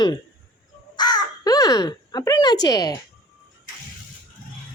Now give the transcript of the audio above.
அப்புறம் என்னாச்சு?